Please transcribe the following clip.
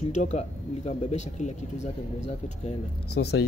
Tulitoka, nikambebesha kila kitu zake, nguo zake, tukaenda. So.